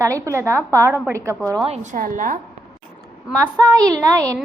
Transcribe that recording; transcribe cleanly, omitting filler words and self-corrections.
தலைப்பில் தான் பாடம் படிக்க போகிறோம் இன்ஷா அல்லாஹ். மசாயில்னா என்ன?